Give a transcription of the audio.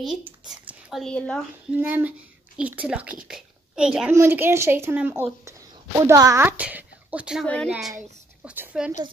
Itt a Lilla nem itt lakik. Igen. Mondjuk én se itt, hanem ott. Oda át, ott fönt, ott fönt az.